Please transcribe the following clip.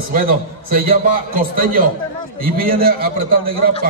Bueno, se llama Costeño y viene apretando de grapa.